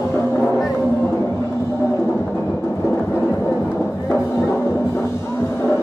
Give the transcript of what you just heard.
(no speech)